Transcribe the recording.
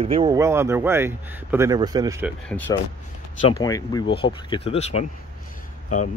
They were well on their way, but they never finished it. And so at some point we will hope to get to this one.